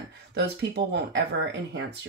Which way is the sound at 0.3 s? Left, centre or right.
Right.